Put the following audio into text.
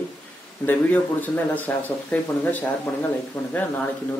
இந்த வீடியோ பிடிச்சிருந்தா எல்லாம் சப்ஸ்கிரைப் பண்ணுங்கள், ஷேர் பண்ணுங்கள், லைக் பண்ணுங்கள். நாளைக்கு இன்னொரு